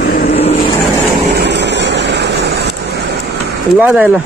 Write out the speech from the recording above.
ल दाइ ल।